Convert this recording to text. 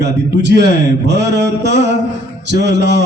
गादी तुझी आहे. भरत चला.